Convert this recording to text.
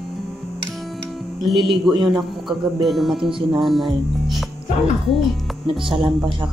Naliligo yun ako kagabi, dumating si nanay. Saan ako? Nagsalam pa siya.